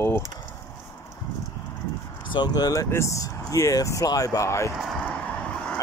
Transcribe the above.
So I'm going to let this year fly by.